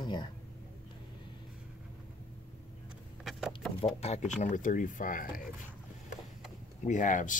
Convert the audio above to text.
Here. Vault package number 35. We have